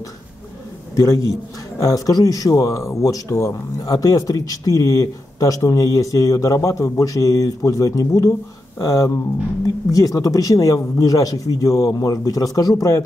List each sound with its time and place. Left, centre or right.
0.9 s speech: left